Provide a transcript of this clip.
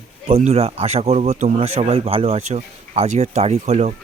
বন্ধুরা, আশা করব তোমরা সবাই ভালো আছো। আজকের তারিখ হলো